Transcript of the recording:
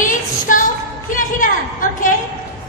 Please stop. Here, here. Okay.